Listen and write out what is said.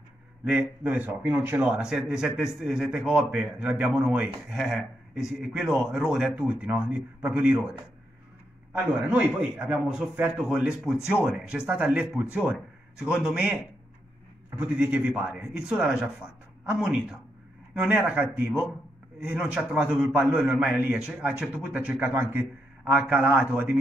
Dove so, qui non ce l'ho, le sette coppe ce le abbiamo noi, e quello rode a tutti, no? Proprio li rode. Allora, noi poi abbiamo sofferto con l'espulsione, c'è stata l'espulsione. Secondo me, potete dire che vi pare, il sole aveva già fatto, ammonito. Non era cattivo, e non ci ha trovato più il pallone, ormai era lì, a un certo punto ha cercato anche, ha calato, ha diminuito.